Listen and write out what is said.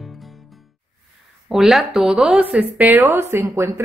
Hola a todos, espero se encuentren.